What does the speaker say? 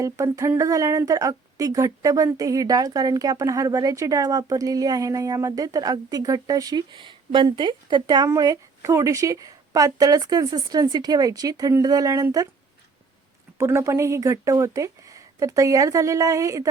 पण थंड झाल्यानंतर अगदी घट्ट बनते ही डाळ, कारण की आपण हरभऱ्याची डाळ वापरलेली आहे ना यामध्ये, तर अगदी घट्ट अशी बनते. तर त्यामुळे थोडीशी पातळच कन्सिस्टन्सी ठेवायची. थंड झाल्यानंतर पूर्णपणे ही घट्ट होते. तर तयार झालेला आहे इथं.